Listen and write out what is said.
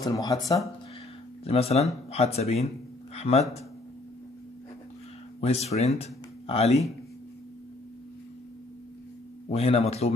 المحادثة، زي مثلا محادثة بين أحمد و his friend علي، وهنا مطلوب.